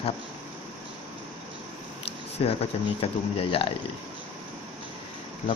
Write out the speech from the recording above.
ครับ เสื้อก็จะมีกระดุมใหญ่ๆ แล้ว